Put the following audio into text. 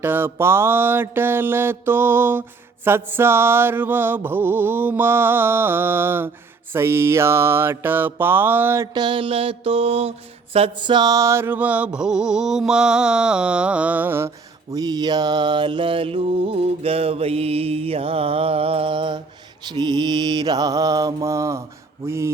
పాటలతో సత్సార్వభౌమా, సయ్యాట పాటలతో సత్సార్వభౌమా, ఉయ్యాలలుగవయ్యా శ్రీరామ.